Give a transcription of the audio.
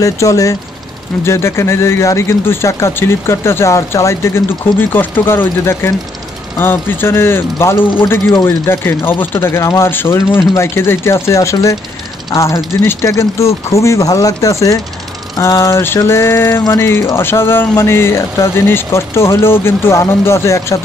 চলে। যে দেখেন এই যে গাড়ি কিন্তু চাকা স্লিপ কাটতেছে, আর চালাইতে কিন্তু খুবই কষ্টকর। ওই যে দেখেন পিছনে বালু ওঠে কীভাবে, ওই যে দেখেন অবস্থা দেখেন, আমার শরীর মরীর মাইকে যাইতে আছে আসলে। আর জিনিসটা কিন্তু খুবই ভাল লাগতেছে আসলে, মানে অসাধারণ, মানে একটা জিনিস, কষ্ট হলেও কিন্তু আনন্দ আছে একসাথে।